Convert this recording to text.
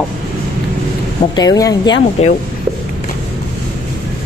1 triệu nha, giá 1 triệu.